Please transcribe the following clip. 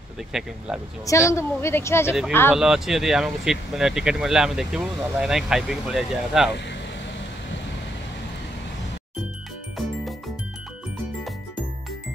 ଦେଖିବା କେମିତି ଲାଗୁଛି। ଚାଲନ୍ତୁ ମୁଭି ଦେଖିବା। ଯଦି ଭ୍ୟୁ ଭଲ ଅଛି, ଯଦି ଆମକୁ ସିଟ୍ ମାନେ ଟିକେଟ୍ ମିଳିଲା ଆମେ ଦେଖିବୁ, ନହେଲେ ନାହିଁ ଖାଇ ପିଇକି ପଳେଇ ଆସିବା କଥା ଆଉ।